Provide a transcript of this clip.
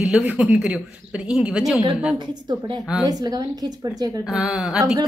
ढीलो भी कोन करियो, पर इंगी वजह हूँ खींच तो पड़े। हाँ। लेस लगावे ने खींच पड़ जाए। हाँ।